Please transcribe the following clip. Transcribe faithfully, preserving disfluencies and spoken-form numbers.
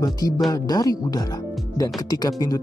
Tiba-tiba dari udara. Dan ketika pintu